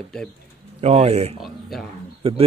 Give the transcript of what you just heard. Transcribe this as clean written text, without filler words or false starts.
Oh, yeah. The